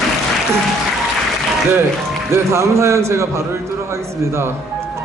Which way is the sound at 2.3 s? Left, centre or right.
Right.